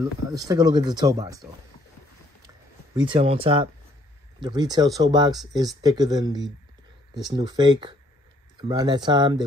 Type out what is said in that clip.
Let's take a look at the toe box though. Retail on top. The retail toe box is thicker than this new fake. Around that time, they